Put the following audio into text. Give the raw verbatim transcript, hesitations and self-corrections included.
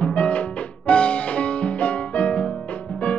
(no speech)